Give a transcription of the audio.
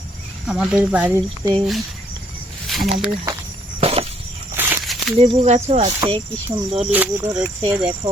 আমাদের বাড়িতে আমাদের লেবু গাছও আছে, কি সুন্দর লেবু ধরেছে দেখো।